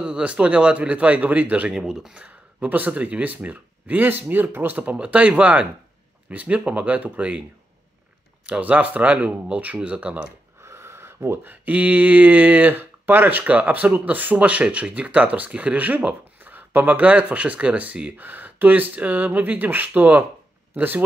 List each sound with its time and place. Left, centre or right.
0.0 s speech: right
1.7 s speech: centre
2.1 s speech: right
4.9 s speech: right
8.5 s speech: right
10.6 s a sound: right
11.4 s speech: right